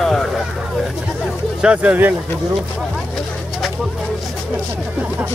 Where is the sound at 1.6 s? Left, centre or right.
Centre.